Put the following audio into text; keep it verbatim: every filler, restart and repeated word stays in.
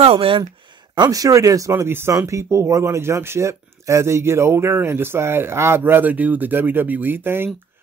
No, man. I'm sure there's gonna be some people who are gonna jump ship as they get older and decide, I'd rather do the W W E thing.